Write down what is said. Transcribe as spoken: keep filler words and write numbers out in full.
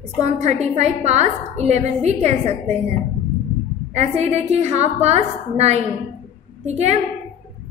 इसको हम thirty five past eleven भी कह सकते हैं। ऐसे ही देखिए half past nine, ठीक है।